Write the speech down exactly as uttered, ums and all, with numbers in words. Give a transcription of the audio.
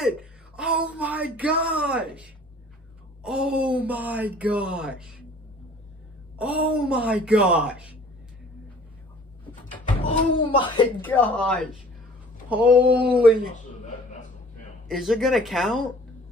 Oh my gosh! Oh my gosh! Oh my gosh! Oh my gosh! Holy! Is it gonna count?